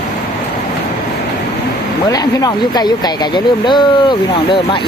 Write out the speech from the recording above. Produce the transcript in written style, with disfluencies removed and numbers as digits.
มื้อแลงพี่น้องอยู่ไกลอยู่ไกลก็อย่าลืมเด้อพี่น้องเด้อมา